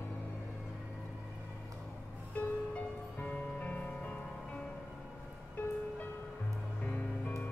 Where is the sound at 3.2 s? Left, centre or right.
Left.